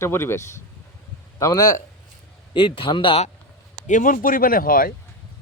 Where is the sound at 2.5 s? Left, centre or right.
Left.